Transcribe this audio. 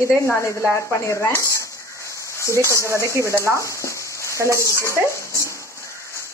இதை நான் இதில் ஆட் பண்ணிடுறேன். இதை கொஞ்சம் வதக்கி விடலாம். கிளறி விட்டுட்டு.